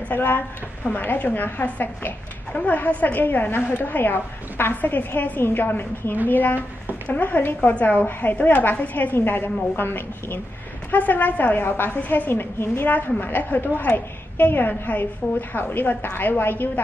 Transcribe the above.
色啦，同埋咧仲有黑色嘅。咁佢黑色一樣啦，佢都係有白色嘅車線再明顯啲啦。咁咧佢呢個就係都有白色車線，但係就冇咁明顯。黑色咧就有白色車線明顯啲啦，同埋咧佢都係一樣係褲頭呢個帶位腰帶。